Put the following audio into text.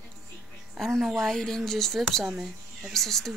I don't know why he didn't just flip summon. That was so stupid.